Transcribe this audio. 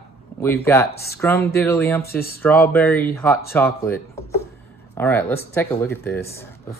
We've got Scrumdiddlyumptious Strawberry Hot Chocolate. All right, let's take a look at this.